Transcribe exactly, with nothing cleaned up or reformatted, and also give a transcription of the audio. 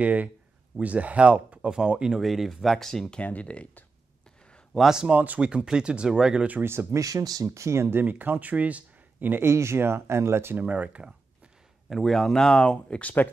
With the help of our innovative vaccine candidate. Last month, we completed the regulatory submissions in key endemic countries in Asia and Latin America, and we are now expecting.